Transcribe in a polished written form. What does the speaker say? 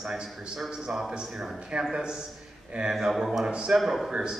Science Career Services Office here on campus, and we're one of several career